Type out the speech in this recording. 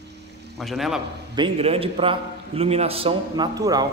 Uma janela bem grande para iluminação natural.